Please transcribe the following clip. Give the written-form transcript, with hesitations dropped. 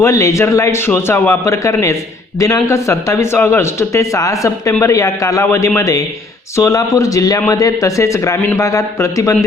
व laser light शोचा वापर करण्यास दिनांक 27 ऑगस्ट ते 6 सप्टेंबर या कालावधीमध्ये सोलापूर जिल्ह्यामध्ये तसेच ग्रामीण भागात प्रतिबंधित.